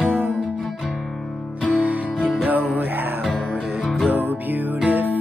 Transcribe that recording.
You know how to grow beautiful.